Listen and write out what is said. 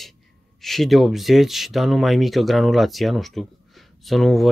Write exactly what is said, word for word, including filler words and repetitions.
Și de optzeci, dar nu mai mică granulația, nu știu, să nu vă